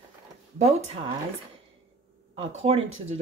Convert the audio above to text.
Bow ties, according to the